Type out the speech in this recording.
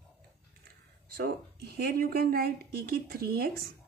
So here you can write e की 3x.